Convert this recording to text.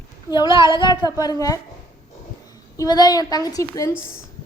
எவ்வளோ அழகாக இருக்கா பாருங்க. இவ தான் என் தங்கச்சி ஃப்ரெண்ட்ஸ்.